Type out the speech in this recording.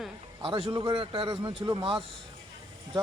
250 লোকের একটা অ্যারেঞ্জমেন্ট ছিল, মাছ। যা।